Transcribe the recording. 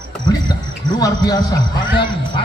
Blitar luar biasa. Pak Dani, Pak.